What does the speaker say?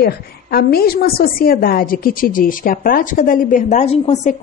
A mesma sociedade que te diz que a prática da liberdade inconsequente